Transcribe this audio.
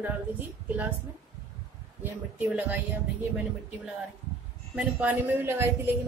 डाल दीजिए गिलास में। यह मिट्टी में लगाई है, आप देखिए मैंने मिट्टी में लगा रही, मैंने पानी में भी लगाई थी लेकिन।